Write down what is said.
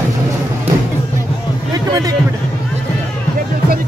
एक मिनट, एक मिनट।